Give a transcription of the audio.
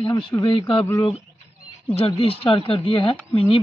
हम सुबह का व्लॉग जल्दी स्टार्ट कर दिया है। मिनी।